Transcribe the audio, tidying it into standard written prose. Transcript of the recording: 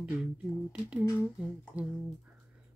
Do, do, do, do, do.